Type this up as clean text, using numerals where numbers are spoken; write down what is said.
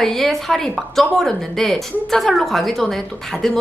사이에 살이 막 쪄버렸는데 진짜 살로 가기 전에 또 다듬어.